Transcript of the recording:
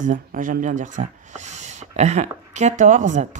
J'aime bien dire ça. 14,